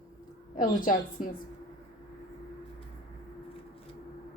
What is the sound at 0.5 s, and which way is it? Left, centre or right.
Speech, left.